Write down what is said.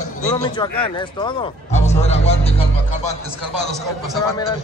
Puro Michoacán, es todo. Vamos a ver, aguante, calma, calmantes, calmados, compas, aguante.